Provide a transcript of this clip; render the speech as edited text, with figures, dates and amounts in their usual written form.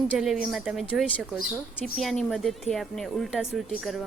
જલેબીમાં તમે જોઈ શકો છો, ચીપિયાની મદદથી આપણે ઉલટા સુલટી કરવા.